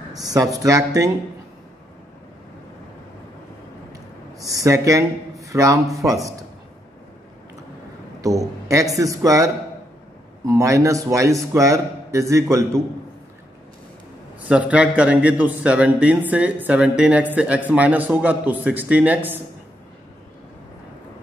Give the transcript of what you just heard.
Subtracting second from first, तो x square minus y square is equal to, subtract करेंगे तो 17 से 17x से x minus होगा तो 16x।